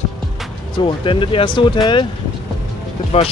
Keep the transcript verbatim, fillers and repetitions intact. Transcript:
So, denn das erste Hotel, das war